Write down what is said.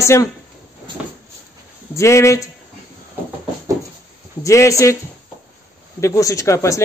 8, 9, 10. Бегушечка, последняя.